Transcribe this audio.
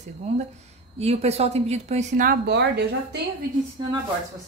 Segunda. E o pessoal tem pedido pra eu ensinar a borda. Eu já tenho vídeo ensinando a borda. Se você